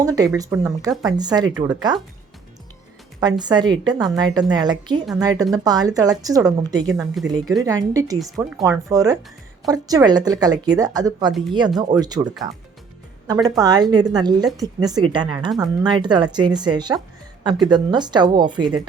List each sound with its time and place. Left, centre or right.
0.0 s a woman's voice: centre
3.2 s a woman's voice: centre
6.9 s speech: centre
7.3 s a woman's voice: centre